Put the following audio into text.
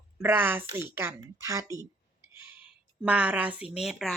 ราศีกันย์ธาตุดิน มาราศีเมษรา